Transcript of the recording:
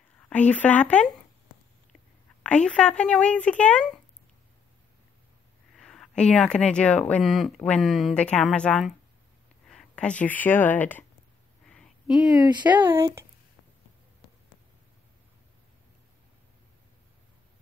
Are you flapping? Are you flapping your wings again? Are you not going to do it when the camera's on? Because you should. You should.